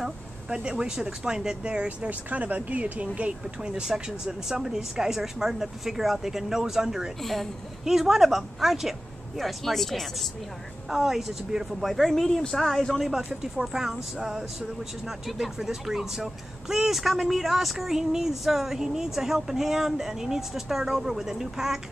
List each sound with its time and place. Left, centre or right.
0.5 s speech: centre
2.0 s speech: right
3.6 s speech: centre
10.9 s speech: centre
13.3 s speech: centre